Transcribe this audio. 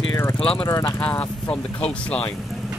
Here, a kilometre and a half from the coastline.